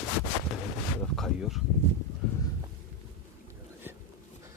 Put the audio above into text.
Evet, her taraf kayıyor.